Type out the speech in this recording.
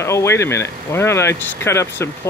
Oh, wait a minute. Why don't I just cut up some